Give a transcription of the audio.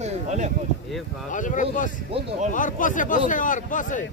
Ажымурат, бас. Арып бас, бас, арып бас.